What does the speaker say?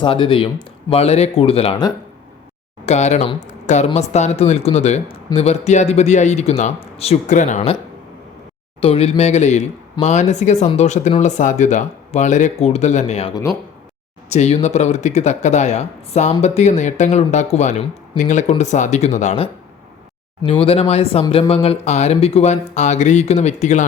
സാധ്യതയും വളരെ കൂടുതലാണ്. കാരണം കർമ്മസ്ഥാനത്ത് നിൽക്കുന്നത് നിവർത്തിയാധിപതിയായിരിക്കുന്ന ശുക്രനാണ്. തൊഴിൽ മേഖലയിൽ മാനസിക സന്തോഷത്തിനുള്ള സാധ്യത വളരെ കൂടുതൽ തന്നെയാകുന്നു. ചെയ്യുന്ന പ്രവൃത്തിക്ക് തക്കതായ സാമ്പത്തിക നേട്ടങ്ങൾ ഉണ്ടാക്കുവാനും നിങ്ങളെക്കൊണ്ട് സാധിക്കുന്നതാണ്. നൂതനമായ സംരംഭങ്ങൾ ആരംഭിക്കുവാൻ ആഗ്രഹിക്കുന്ന വ്യക്തികളാണ്.